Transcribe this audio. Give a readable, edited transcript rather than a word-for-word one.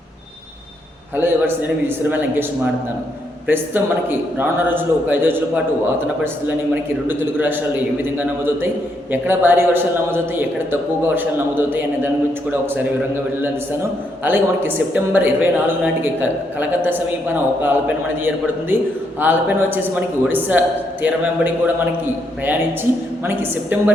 Hello ఎవర్స్, నేను మీ విశ్రమ లంకేష్ మాట్లాడుతున్నాను. ప్రస్తుతం మనకి రానున్న రోజుల్లో ఒక 5 రోజుల పాటు వాతావరణ పరిస్థితులన్నీ మనకి రెండు తెలుగు రాష్ట్రాల్లో ఏ విధంగా నమోదవుతాయి, ఎక్కడ భారీ వర్షాలు నమోదవుతాయి, ఎక్కడ తక్కువగా వర్షాలు నమోదవుతాయి అనే దాని గురించి కూడా ఒకసారి వివరంగా వీడియోలో అందిస్తాను. అలాగే మనకి సెప్టెంబర్ 24 నాటికి కలకత్తా సమీపాన ఒక అల్పపీడనం అనేది ఏర్పడుతుంది. ఆ అల్పపీడనం వచ్చేసి మనకి ఒడిశా తీరం వెంబడి కూడా మనకి ప్రయాణించి మనకి సెప్టెంబర్